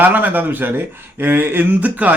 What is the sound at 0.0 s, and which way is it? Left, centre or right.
A man's voice, right.